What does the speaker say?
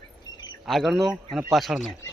આગળનો અને પાછળનો.